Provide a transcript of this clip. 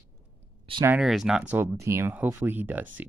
Schneider has not sold the team. Hopefully he does soon.